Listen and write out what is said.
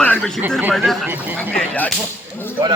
சித்தர்.